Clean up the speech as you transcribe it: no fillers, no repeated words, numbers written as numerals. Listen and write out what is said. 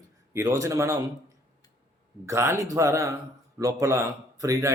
ఈ రోజున మనం గాలి ద్వారా లోపల ఫ్రీ.